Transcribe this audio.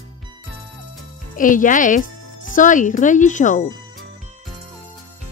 Ella es Zoe Reggie Show.